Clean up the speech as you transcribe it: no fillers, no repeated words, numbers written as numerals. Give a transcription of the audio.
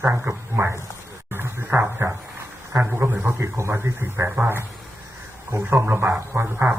สร้างกับใหม่ ทราบจากท่านผู้กำกับภกิจกรมที่ 48 ว่า คงซ่อมลำบากเพราะสภาพ